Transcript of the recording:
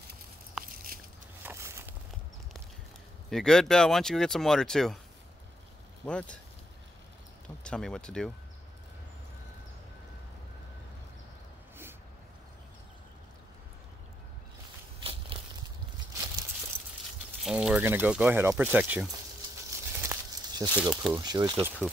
You good, Belle? Why don't you go get some water too? What? Don't tell me what to do. Oh, we're going to go. Go ahead. I'll protect you. She has to go poo. She always goes poo.